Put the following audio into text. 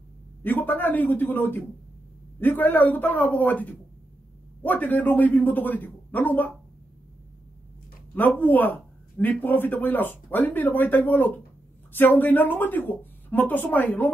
Iko tagane, iko tiko na watimu. Iko yalewa, iko tale ga vakawati tiko. Oti qai drau mai veibutakoci tiko. Nanuma. Na vua ni parofita vakailasu. Vakabibi na vakaitavi vakalotu. Se o qai nanuma tiko mo toso mai loma.